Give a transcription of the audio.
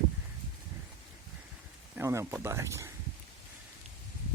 І вони опадають.